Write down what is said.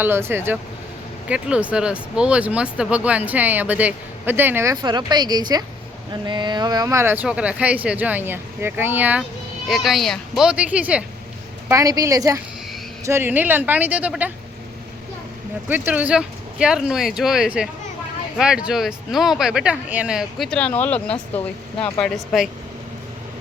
ચાલો છે જો, કેટલું સરસ, બહુ જ મસ્ત ભગવાન છે અહીંયા. બધાયને વેફર અપાઈ ગઈ છે અને હવે અમારા છોકરા ખાય છે. જો અહીંયા એક, અહીંયા એક, અહીંયા. બહુ તીખી છે, પાણી પી લે જા. જોર્યું નીલાન પાણી દે તો બેટા. ને કૂતરું જો ક્યારનું એ જોવે છે, વાટ જોવે છે. ન અપાય બેટા એને, કૂતરાનો અલગ નાસ્તો હોય, ના પાડેસ ભાઈ.